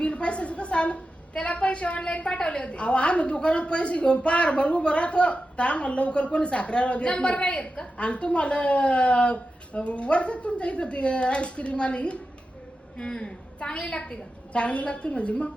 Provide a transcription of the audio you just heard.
बिन पैशाचं कसं आलं? त्याला पैसे ऑनलाईन पाठवले होते. अहो, आम्ही दुकानात पैसे घेऊन पार भर उभं राहतो, तर आम्हाला लवकर कोणी साखरेला देत नाही. नंबर नाही येत का? आणि तुम्हाला वरती तुमच्या इथं ते आईस्क्रीम आली. चांगली लागते का? चांगली लागते म्हणजे मग.